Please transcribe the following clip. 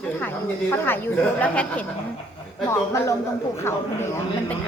เขาถ่าย YouTube แล้วแคทเห็น หมอกมันลงตรงภูเขาพอดีอะมันเป็น